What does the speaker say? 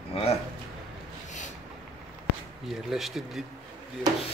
Ha. Yerleşti diyoruz.